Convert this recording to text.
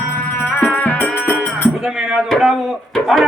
భుజమేనా చూడవు.